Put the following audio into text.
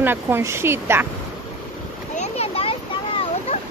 Una conchita. ¿Ahí donde andaba estaba otro?